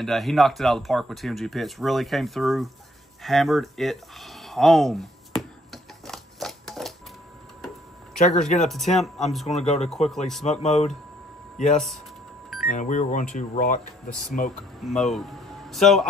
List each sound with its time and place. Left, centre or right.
0.0 s speech: centre
3.2 s a sound: centre
8.4 s speech: centre
9.5 s speech: left
10.0 s speech: centre
10.4 s speech: left
11.7 s speech: centre
12.6 s speech: left
15.0 s speech: centre